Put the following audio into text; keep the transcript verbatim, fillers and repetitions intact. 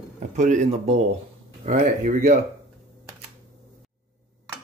I put it in the bowl. All right, here we go.